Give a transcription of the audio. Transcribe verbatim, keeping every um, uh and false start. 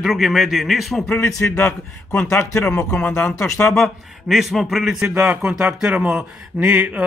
Drugi mediji. Nismo u prilici da kontaktiramo komandanta štaba, nismo u prilici da kontaktiramo ni